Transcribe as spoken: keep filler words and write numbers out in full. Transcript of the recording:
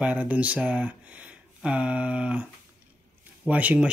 Para dun sa uh, washing machine.